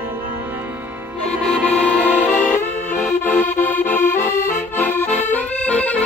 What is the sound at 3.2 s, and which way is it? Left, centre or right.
Music, centre.